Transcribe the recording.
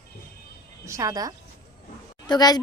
সাদা। তো গাইজ।